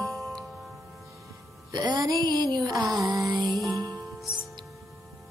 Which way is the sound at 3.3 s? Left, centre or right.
Right.